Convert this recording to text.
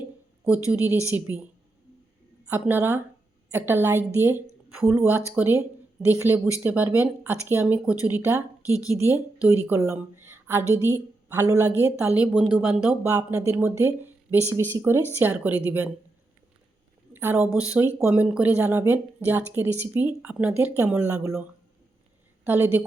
Kachori recipe. আপনারা একটা like দিয়ে ফুল ওয়াচ করে দেখলে বুঝতে পারবেন আজকে আমি কচুরিটা কি কি দিয়ে তৈরি করলাম। আর যদি ভালো লাগে তাহলে বন্ধুবান্ধব বা আপনাদের মধ্যে বেশি বেশি করে শেয়ার করে দিবেন। আর অবশ্যই কমেন্ট করে জানাবেন যে আজকের রেসিপি আপনাদের কেমন লাগলো। তাহলে দেখুন।